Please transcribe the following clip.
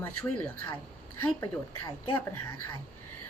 มาช่วยเหลือใคร ให้ประโยชน์ใครแก้ปัญหาใคร